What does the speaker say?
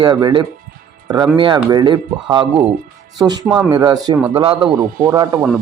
ವೆಳಿಪ್, ರಮ್ಯಾ ವೆಳಿಪ್ ಹಾಗೂ ಸುಷ್ಮಾ ಮಿರಾಶಿ ಮೊದಲಾದವರು ಹೋರಾಟವನ್ನು.